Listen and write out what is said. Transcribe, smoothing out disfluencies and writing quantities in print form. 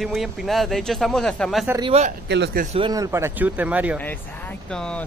Muy empinadas. De hecho, estamos hasta más arriba que los que se suben al parachute, Mario. Exacto.